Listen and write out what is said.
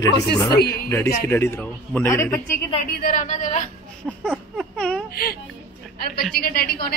Daddy को बुलाना, daddy इसके डैडी इधर आओ, मुन्ने के डैडी। अरे बच्चे के डैडी इधर आना जरा। अरे बच्चे का डैडी कौन है?